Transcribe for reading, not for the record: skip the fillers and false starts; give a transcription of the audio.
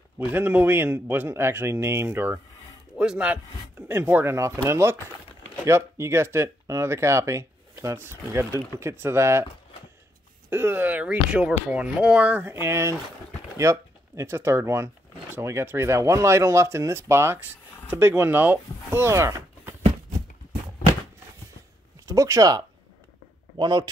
Was in the movie and wasn't actually named or was not important enough. And then look, yep, you guessed it, another copy. We got duplicates of that. Reach over for one more, and yep, it's a third one. So we got three of that. One item left in this box. It's a big one though. Ugh. It's the bookshop. 102.